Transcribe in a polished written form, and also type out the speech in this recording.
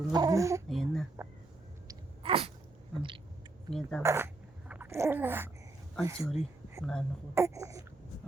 Tungod na. Ayan na. Ganyan tama. Ay, sorry. Naano ko.